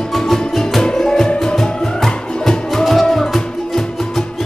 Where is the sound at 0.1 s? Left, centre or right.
Centre.